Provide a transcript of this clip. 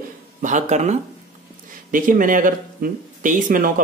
भाग करना। देखिए मैंने अगर 23 में 9 का